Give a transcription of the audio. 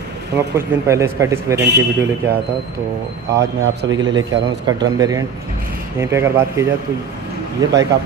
तो मैं कुछ दिन पहले इसका डिस्क वेरिएंट की वीडियो लेके आया था, तो आज मैं आप सभी के लिए लेके आ रहा हूँ इसका ड्रम वेरिएंट। यहीं पे अगर बात की जाए तो ये बाइक आपको।